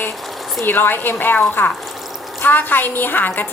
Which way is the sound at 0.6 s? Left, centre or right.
Left.